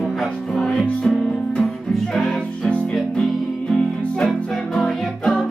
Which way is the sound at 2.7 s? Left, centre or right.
Left.